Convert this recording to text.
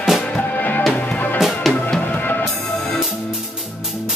(no speech)